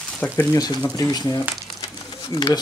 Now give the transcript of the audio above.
Так, перенес я на привычное для